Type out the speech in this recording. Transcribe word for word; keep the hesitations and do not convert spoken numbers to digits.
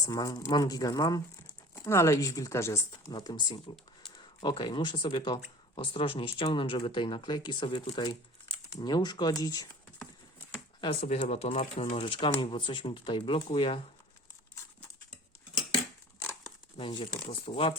Man, Man gegen Mann. No ale Ich Will też jest na tym singlu. Ok, muszę sobie to ostrożnie ściągnąć, żeby tej naklejki sobie tutaj nie uszkodzić. Ja sobie chyba to natnę nożyczkami, bo coś mi tutaj blokuje. Będzie po prostu łatwiej.